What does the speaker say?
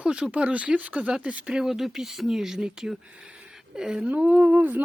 Хочу пару слів сказати з приводу підсніжників. Ну,